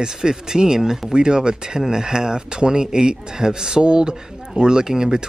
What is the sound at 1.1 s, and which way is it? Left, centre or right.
Speech, right.